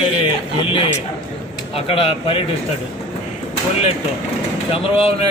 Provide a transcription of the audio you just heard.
వెళ్ళి అక్కడ పర్యటిస్తాడు. కొల్లెట్టు చంద్రబాబు నాయుడు.